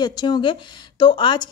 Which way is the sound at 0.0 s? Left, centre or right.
Centre.